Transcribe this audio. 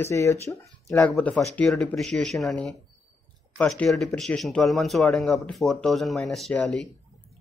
వేయచ్చు, లేకపోతే first year depreciation అని, first year depreciation 12 months వాడాం కాబట్టి 4,000 మైనస్ చేయాలి.